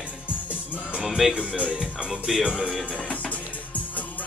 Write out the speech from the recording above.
I'm gonna make a million. I'm gonna be a millionaire.